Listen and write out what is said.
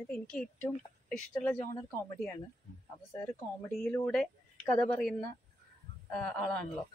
എനിക്ക് ഏറ്റവും ഇഷ്ടമുള്ള ജോണർ കോമഡിയാണ്. അപ്പോൾ സാറ് കോമഡിയിലൂടെ കഥ പറയുന്ന ആളാണല്ലോ.